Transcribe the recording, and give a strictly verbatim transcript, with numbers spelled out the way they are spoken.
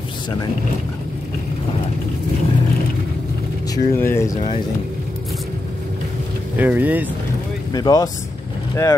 Cement. Truly is amazing. Here he is, my boss. There.